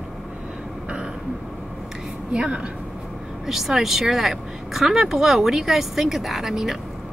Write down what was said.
Yeah, I just thought I'd share that. Comment below, what do you guys think of that? I mean,